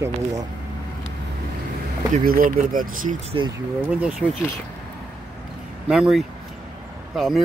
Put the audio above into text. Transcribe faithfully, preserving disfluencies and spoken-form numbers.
I will uh, give you a little bit about the seats. There's your window switches, memory, uh, mirror.